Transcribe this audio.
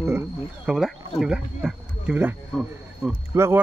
হ'ব দে, কিবা? কিবা? কিবা কোৱা।